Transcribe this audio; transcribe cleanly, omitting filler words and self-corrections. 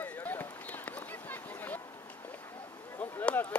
Komm, schneller, schneller.